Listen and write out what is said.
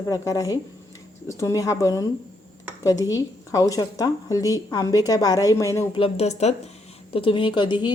प्रकार आहे. तुम्ही हा बनवून कधीही खाऊ शकता. हल्ली आंबे काय 12ही महिने उपलब्ध असतात, तर तुम्ही हे कधीही.